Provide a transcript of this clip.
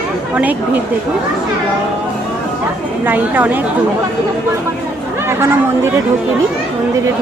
অনেক ভিড় দেখুন, লাইনটা অনেক দূর। এখনও মন্দিরে ঢুকিনি, মন্দিরে।